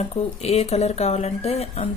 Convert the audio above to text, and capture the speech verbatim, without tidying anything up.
నాకు ఏ కలర్ కావాలంటే అంత.